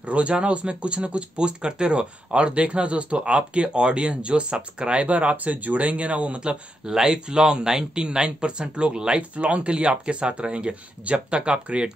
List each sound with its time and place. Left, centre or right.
0.1 s speech: right
6.9 s speech: right
9.4 s speech: right